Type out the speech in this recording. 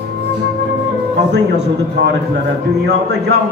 Adın yazıldı tarixlərə, dünyada yalnız.